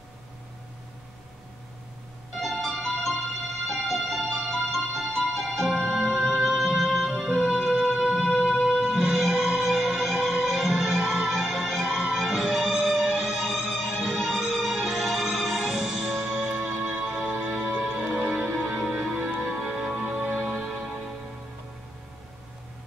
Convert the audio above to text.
(no speech)